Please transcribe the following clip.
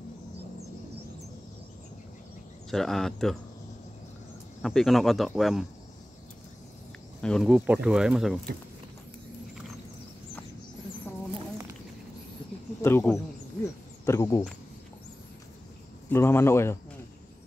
Jarak adoh. Apik kena kotok WM. Nggonku padha wae Mas aku. Terkuku. Terkuku. Rumah manuk wae.